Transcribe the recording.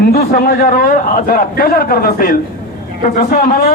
हिंदू समाजावर जर अत्याचार करत असेल तर जसं आम्हाला.